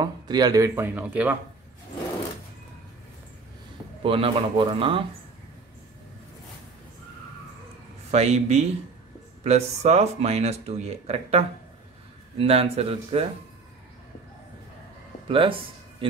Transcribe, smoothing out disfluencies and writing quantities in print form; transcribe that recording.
3ஆல் divide பண்ணிடணும். ஓகேவா? இப்போ என்ன பண்ண போகிறோன்னா 5b plus of minus 2a, கரெக்டாக? இந்த ஆன்சர் இருக்குது ப்ளஸ்.